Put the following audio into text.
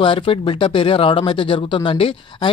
Square feet built-up area రావడం అయితే జరుగుతుందండి.